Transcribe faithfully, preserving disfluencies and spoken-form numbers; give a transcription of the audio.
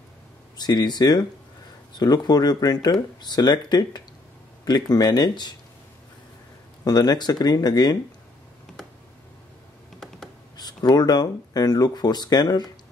series here. So look for your printer, select it, click manage. On the next screen again, scroll down and look for scanner.